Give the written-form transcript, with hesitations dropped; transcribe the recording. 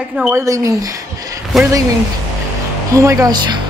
No, we're leaving. We're leaving. Oh my gosh.